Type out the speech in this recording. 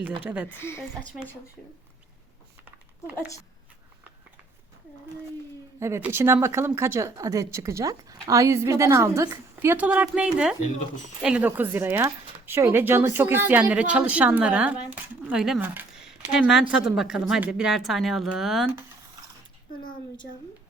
Evet. Evet, açmaya çalışıyorum. Dur, aç. Evet, içinden bakalım kaç adet çıkacak. A101'den aldık. Fiyat olarak neydi? 59. 59 liraya. Şöyle canı çok isteyenlere, çalışanlara. Öyle mi? Hemen tadın bakalım. Hadi birer tane alın. Ben almayacağım.